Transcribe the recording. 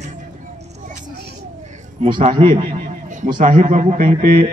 मुसाहिर। मुसाहिर बाबू कहीं पे